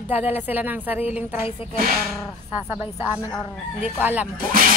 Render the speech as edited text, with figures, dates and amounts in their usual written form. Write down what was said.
Dadala sila ng sariling tricycle or sasabay sa amin or hindi ko alam kung ano.